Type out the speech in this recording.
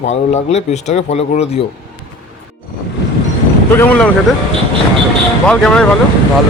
ভালো লাগলে পেজটাকে ফলো করে দিও। তো কেমন লাগলো খেতে? বল ক্যামেরায় ভালো। ভালো।